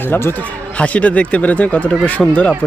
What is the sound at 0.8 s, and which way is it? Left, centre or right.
Speech, centre.